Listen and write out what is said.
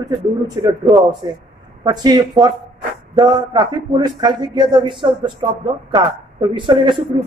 છે? દોરડું છે, એટલે ડ્રો આવશે. પછી fourth, the traffic police ખાલી જગ્યા the whistle the stop the car. તો વિસલ એટલે શું કર્યું?